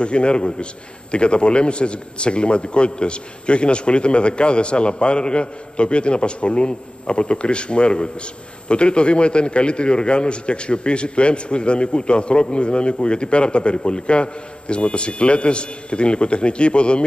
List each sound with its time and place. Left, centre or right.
0.0 s a man's voice: left